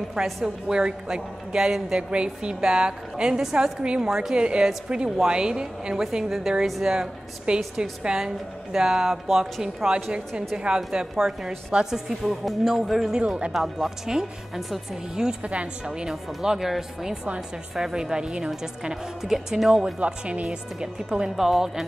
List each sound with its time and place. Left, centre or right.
0.2 s a woman's voice: centre
4.1 s a woman's voice: centre
8.7 s a woman's voice: centre
15.4 s a woman's voice: right
20.0 s a woman's voice: right; by 21.8 s centre